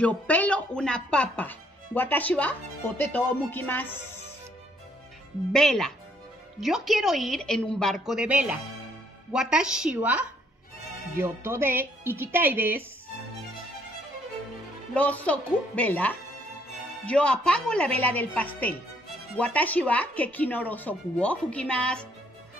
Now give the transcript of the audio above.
Yo pelo una papa. Watashi wa poteto o mukimasu. Vela. Yo quiero ir en un barco de vela. Watashi wa yoto de ikitai desu. Rosoku, vela. Yo apago la vela del pastel. Watashi wa keki no rosoku o fukimasu.